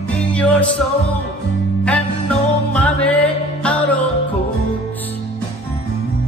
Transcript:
In your soul and no money out of coats.